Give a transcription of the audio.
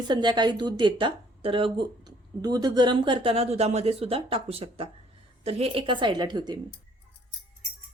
संध्याकाळी दूध देता तर दूध गरम करताना दुधामध्ये सुद्धा टाकू शकता. तर हे एका साईडला ठेवते मी.